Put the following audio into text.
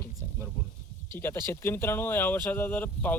भरपूर. ठीक आहे. आता शेतकरी मित्रांनो, या वर्षाचा जर पाव.